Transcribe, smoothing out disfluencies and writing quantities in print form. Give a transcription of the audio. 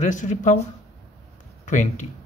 Raised to the power 20.